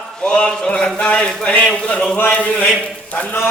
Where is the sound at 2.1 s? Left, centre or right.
Left.